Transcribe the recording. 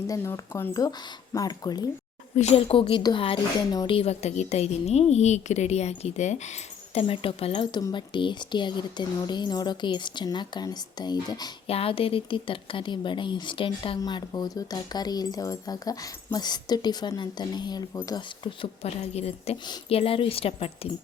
ನೋಡಿಕೊಂಡು ಮಾಡ್ಕೊಳ್ಳಿ. ವಿಷಲ್ ಕೂಗಿದ್ದು ಹಾರಿದೆ ನೋಡಿ, ಇವಾಗ ತೆಗಿತಾ ಇದ್ದೀನಿ. ಹೀಗೆ ರೆಡಿಯಾಗಿದೆ ಟೊಮೆಟೊ ಪಲಾವ್. ತುಂಬ ಟೇಸ್ಟಿಯಾಗಿರುತ್ತೆ ನೋಡಿ, ನೋಡೋಕ್ಕೆ ಎಷ್ಟು ಚೆನ್ನಾಗಿ ಕಾಣಿಸ್ತಾ ಇದೆ. ಯಾವುದೇ ರೀತಿ ತರಕಾರಿ ಬೇಡ, ಇನ್ಸ್ಟೆಂಟಾಗಿ ಮಾಡ್ಬೋದು. ತರಕಾರಿ ಇಲ್ಲದೆ ಹೋದಾಗ ಮಸ್ತ್ ಟಿಫನ್ ಅಂತಲೇ ಹೇಳ್ಬೋದು, ಅಷ್ಟು ಸೂಪರಾಗಿರುತ್ತೆ, ಎಲ್ಲರೂ ಇಷ್ಟಪಟ್ಟು ತಿಂತಾರೆ.